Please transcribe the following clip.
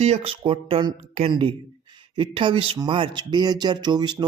CX cotton candy 28 March 2024નો.